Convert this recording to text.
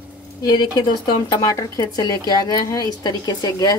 ये देखिए दोस्तों, हम टमाटर खेत से लेके आ गए हैं। इस तरीके से गैस।